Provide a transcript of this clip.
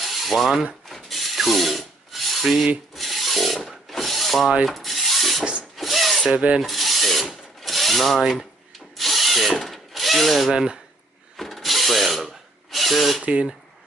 1, 2, 3, 4, 5, 6, 7, 8, 9, 10, 11, 12, 13.